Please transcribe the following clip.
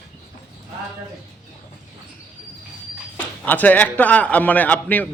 আচ্ছা, একটা মানে আপনি।